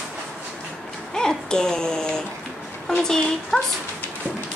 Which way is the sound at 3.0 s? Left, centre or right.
Centre.